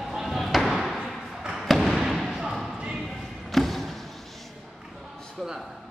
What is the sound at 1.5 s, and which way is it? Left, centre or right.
Basketball bounce, centre.